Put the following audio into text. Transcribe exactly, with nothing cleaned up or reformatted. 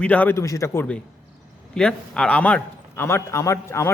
সুবিধা হবে তুমি সেটা করবে। ক্লিয়ার? আর আমার আমার আমার আমার।